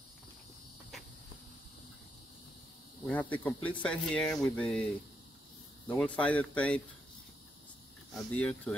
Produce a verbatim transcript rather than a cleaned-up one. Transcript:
We have the complete set here with the double-sided tape adhered to